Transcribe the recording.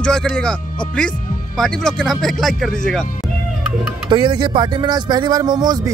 Enjoy करिएगा और please party blog के नाम पे एक लाइक कर दीजिएगा। तो ये देखिए पार्टी में आज पहली बार मोमोज भी।